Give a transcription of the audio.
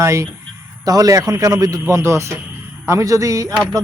নাই, তাহলে এখন কেন বিদ্যুৎ বন্ধ আছে? আমি যদি আপনাদের